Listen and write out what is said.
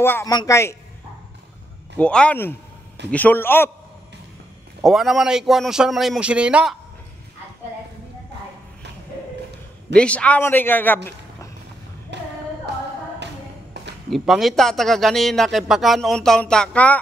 Wa man kay kuan gisulot. Awa naman ay kuan unsa naman imong sinina. Dis ama di kagabi. Gipangita ta ka ganina kay pakanon taon ta ka.